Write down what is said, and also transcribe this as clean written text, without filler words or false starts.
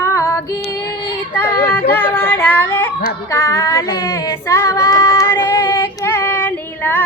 ગીત ગવડાવે કાલે સવારે કે નીલા.